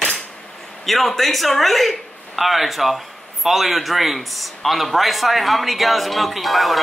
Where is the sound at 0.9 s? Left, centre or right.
Centre.